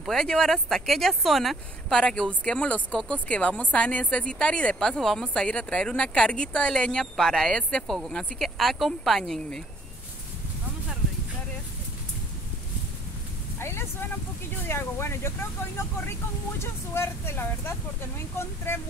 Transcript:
Voy a llevar hasta aquella zona para que busquemos los cocos que vamos a necesitar y de paso vamos a ir a traer una carguita de leña para este fogón, así que acompáñenme. Vamos a revisar este. Ahí le suena un poquillo de agua. Bueno, yo creo que hoy no corrí con mucha suerte, la verdad, porque no encontré